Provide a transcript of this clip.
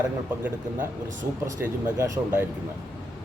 താരങ്ങൾ പങ്കെടുക്കുന്ന ഒരു super stage mega show ഉണ്ടായിരിക്കുന്നതാണ്.